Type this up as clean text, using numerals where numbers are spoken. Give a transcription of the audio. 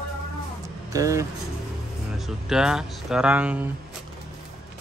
Oke, nah, sudah. Sekarang.